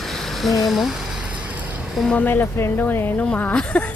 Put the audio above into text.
మేము కుంభమేళ ఫ్రెండ్, నేను, మా.